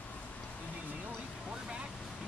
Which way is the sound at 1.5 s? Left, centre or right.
Centre.